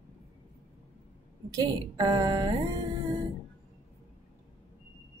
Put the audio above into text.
Okay.